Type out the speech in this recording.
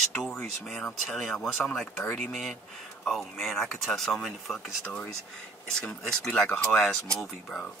Stories, man. I'm telling you, once I'm like 30, man, oh man, I could tell so many fucking stories. It's gonna be like a whole ass movie, bro.